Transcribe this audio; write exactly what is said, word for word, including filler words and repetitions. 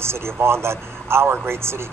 City of Vaughan that our great city.